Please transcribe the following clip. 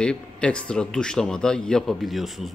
Ekstra duşlama da yapabiliyorsunuz.